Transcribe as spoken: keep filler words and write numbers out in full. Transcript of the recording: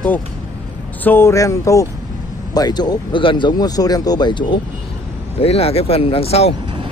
Sorento bảy chỗ, nó gần giống con Sorento bảy chỗ. Đấy là cái phần đằng sau.